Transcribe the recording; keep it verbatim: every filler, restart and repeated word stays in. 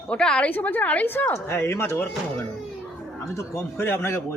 ওটা আড়াইশো বলছেন, আড়াইশো? হ্যাঁ, এই মাছ ওরকম হবে না, আমি তো কম করে আপনাকে বলছি।